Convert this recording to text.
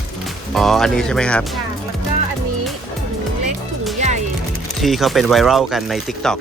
อ๋อ อันนี้ใช่ไหมครับ ค่ะ แล้วก็อันนี้ถุงเล็กถุงใหญ่ ที่เขาเป็นไวรัลกันใน TikTok.